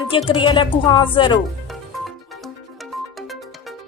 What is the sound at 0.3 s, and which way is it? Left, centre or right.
A woman's voice, centre.